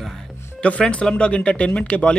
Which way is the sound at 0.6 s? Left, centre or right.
Left.